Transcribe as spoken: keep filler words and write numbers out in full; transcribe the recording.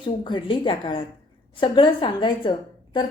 चूक घडली त्या काळात. सगळं सांगायचं तर.